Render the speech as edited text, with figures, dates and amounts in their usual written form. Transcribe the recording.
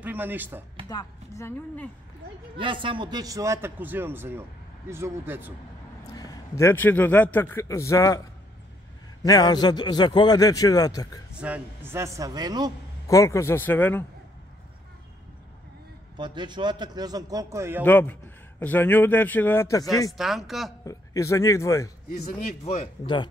Prima ništa. Da, za nju ne. Ja samo dečji dodatak uzimam za nju i za ovu decu. Dečji dodatak za... Ne, a za koga dečji dodatak? Za Savenu. Koliko za Savenu? Pa dečji dodatak ne znam koliko je. Ja... Dobro. Za nju dečji dodatak za Stanka. I za njih dvoje. I za njih dvoje. Da.